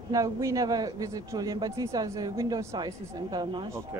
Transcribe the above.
No, we never visit Julian, but these are the window sizes in Belmarsh. Okay.